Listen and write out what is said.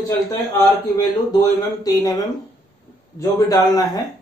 चलते हैं आर की वैल्यू 2 mm 3 mm जो भी डालना है।